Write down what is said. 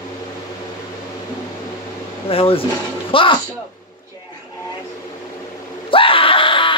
Where the hell is it? Ah! Sup, jackass? Ah!